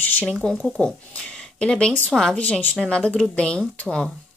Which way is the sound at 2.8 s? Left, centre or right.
Left.